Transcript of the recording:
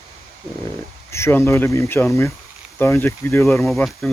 Şu anda öyle bir imkanım yok. Daha önceki videolarıma baktığınız